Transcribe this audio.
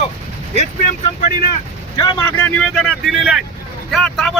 HPM कंपनीनं ज्या मागण्या निवेदनात दिलेल्या आहेत त्या ताबडतोब.